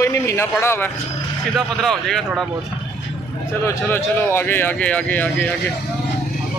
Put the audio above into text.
कोई नहीं, महीना पड़ा हुआ है, सीधा पतरा हो जाएगा थोड़ा बहुत। चलो चलो चलो, आगे आगे आगे आगे आगे।